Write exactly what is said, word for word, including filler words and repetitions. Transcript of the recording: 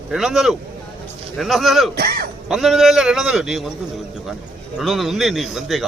రెండు వందలు, రెండు వందలు, పంతొమ్మిది వేల రెండు వందలు. నీకు వంతుంది కొంచెం కానీ రెండు వందలు ఉంది నీకు అంతేగా.